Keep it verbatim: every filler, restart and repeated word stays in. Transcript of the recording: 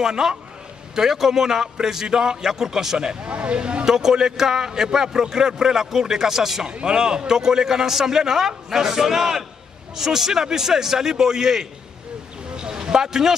Wana toye komona président ya Cour constitutionnelle, tokoleka epai ya procureur près la Cour de cassation, voilà. Tokoleka na Assemblée na nationale. Souci na biso ezali boye, bato nyonso.